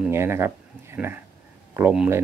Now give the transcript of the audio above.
อย่างเงี้ยนะครับนะ กลมเลย